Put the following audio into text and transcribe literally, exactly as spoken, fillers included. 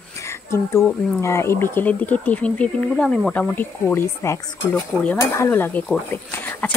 কিন্তু এই বিকেলের দিকে টিফিন ফিফিনগুলো আমি মোটামুটি করি, স্ন্যাক্সগুলো করি, আমার ভালো লাগে করতে। আচ্ছা।